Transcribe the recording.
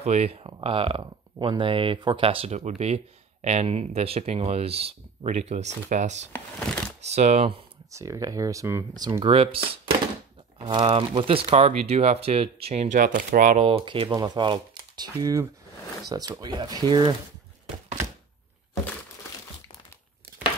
When they forecasted it would be, and the shipping was ridiculously fast. So let's see, we got here some grips. With this carb, you do have to change out the throttle cable and the throttle tube. So that's what we have here.